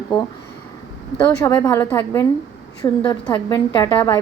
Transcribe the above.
তো সবাই ভালো থাকবেন, সুন্দর থাকবেন। Tata, bye.